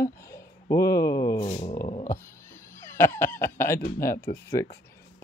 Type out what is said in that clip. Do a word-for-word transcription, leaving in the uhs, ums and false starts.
Whoa. I didn't have to fix.